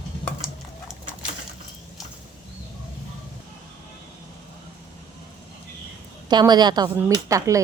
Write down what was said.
त्यामध्ये आता आपण मीठ टाकलं.